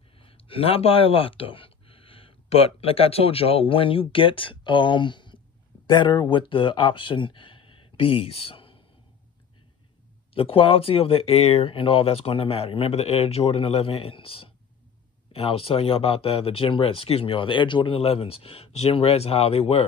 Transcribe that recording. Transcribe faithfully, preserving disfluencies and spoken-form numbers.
Not by a lot, though. But like I told y'all, when you get um better with the option Bs, the quality of the air and all that's gonna matter. Remember the Air Jordan elevens? And I was telling y'all about the, the Gym Reds, excuse me, y'all, the Air Jordan elevens, Gym Reds, how they were.